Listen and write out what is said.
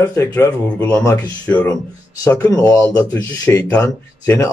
Tekrar vurgulamak istiyorum. Sakın o aldatıcı şeytan seni